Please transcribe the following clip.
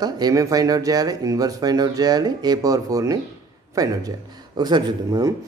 ఏమేమి find out చేయాలి? Inverse find out చేయాలి, ఏ పవర్ 4ని ఫైండ్ అవుట్ చేయాలి. ఒకసారి చూద్దాం మనం.